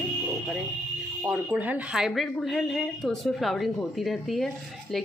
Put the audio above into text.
Grow करें। और गुड़हल हाइब्रिड गुड़हल है तो उसमें फ्लावरिंग होती रहती है, लेकिन।